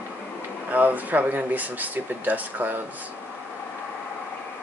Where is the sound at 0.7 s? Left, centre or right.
Right.